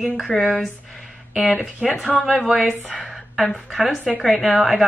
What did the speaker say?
Cruz, and if you can't tell in my voice, I'm kind of sick right now. I got